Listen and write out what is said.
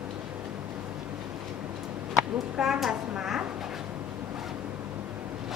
Buka hazmat.